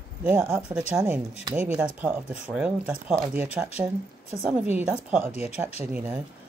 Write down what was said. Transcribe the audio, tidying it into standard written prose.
They are up for the challenge. Maybe that's part of the thrill. That's part of the attraction. For some of you, that's part of the attraction, you know.